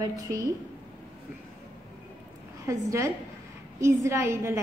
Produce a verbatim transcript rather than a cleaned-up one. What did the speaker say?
Three, Hazrat Izrail.